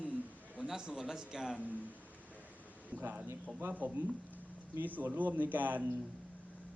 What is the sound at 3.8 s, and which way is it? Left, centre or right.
Speech, right.